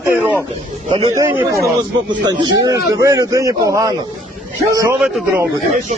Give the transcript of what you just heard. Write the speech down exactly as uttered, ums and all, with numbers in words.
Ти робиш? Та людині погано. Збоку стань. Чуєш, диви, людині погано. Що ви тут робите?